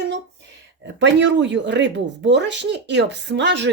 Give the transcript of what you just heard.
Панірую рибу в борошні і обсмажую.